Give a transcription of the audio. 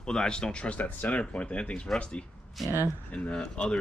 Well, no, I just don't trust that center point. That thing's rusty. Yeah. And the other.